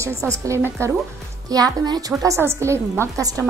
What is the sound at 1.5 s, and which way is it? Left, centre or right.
Speech, right.